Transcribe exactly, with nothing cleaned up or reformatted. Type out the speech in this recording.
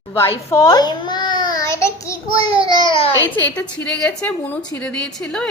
Y for. মা, এটা কি করলো দাদা? এই যে এটা ছিঁড়ে গেছে, মুনু ছিঁড়ে দিয়েছিল।